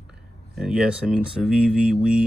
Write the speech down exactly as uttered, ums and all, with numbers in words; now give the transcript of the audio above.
And yes, I mean Civivi, W E.